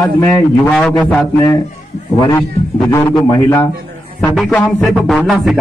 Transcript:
में युवाओं के साथ में वरिष्ठ, बुजुर्ग, महिला सभी को हम सिर्फ बोलना सिखा।